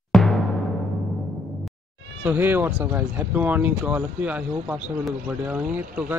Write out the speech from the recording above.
So hey what's up guys, happy morning to all of you. I hope आप सभी लोग बढ़िया होंगे। तो गाइस।